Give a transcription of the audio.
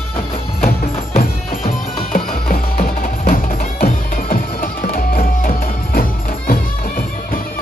(no speech)